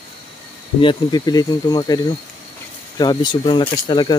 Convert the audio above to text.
Hindi natin pipilitin ito mga kaidol, no? Grabe, sobrang lakas talaga.